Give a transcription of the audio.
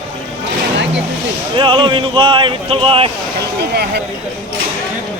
એ હાલો Vinubhai, Vithalbhai.